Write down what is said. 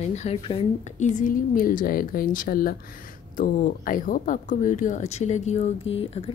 हर trend easily मिल जाएगा इंशाल्लाह। तो I hope आपको वीडियो अच्छी लगी होगी। अगर